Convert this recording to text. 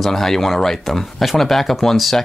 On how you want to write them. I just want to back up 1 second.